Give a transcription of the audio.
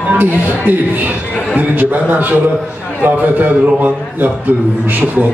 İlk. Birinci. Benden sonra Rafet El Roman yaptı, Yusuf.